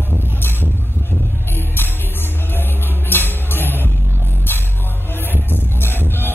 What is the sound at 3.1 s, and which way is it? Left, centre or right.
Music, left.